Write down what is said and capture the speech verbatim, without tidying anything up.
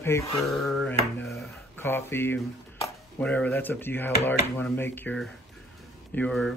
Paper and uh, coffee and whatever. That's up to you how large you want to make your your.